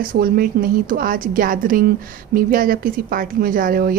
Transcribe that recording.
Soulmate नहीं तो आज गैदरिंग, मे बी आज आप किसी पार्टी में जा रहे हो।